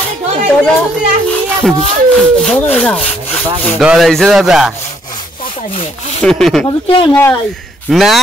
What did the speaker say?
ডরাইছে দাদা। না।